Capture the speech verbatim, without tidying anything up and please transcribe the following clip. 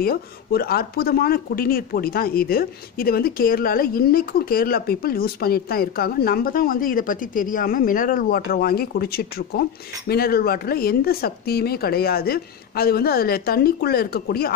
ஒரு அற்புதமான குடிநீர் பொடி தான் இது. இது வந்து கேரளாவில் இன்றைக்கும் கேரளா பீப்புள் யூஸ் பண்ணிட்டு தான் இருக்காங்க. நம்ம தான் வந்து இதை பற்றி தெரியாமல் மினரல் வாட்டரை வாங்கி குடிச்சிட்ருக்கோம். மினரல் வாட்டரில் எந்த சக்தியுமே கிடையாது. அது வந்து அதில் தண்ணிக்குள்ளே இருக்கக்கூடிய.